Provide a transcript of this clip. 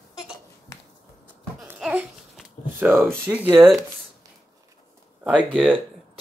So she gets, I get.